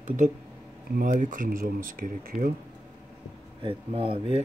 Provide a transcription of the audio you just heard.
Bu da mavi kırmızı olması gerekiyor. Evet, mavi.